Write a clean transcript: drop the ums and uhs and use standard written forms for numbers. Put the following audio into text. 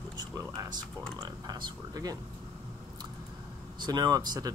Which will ask for my password again. So now I've set it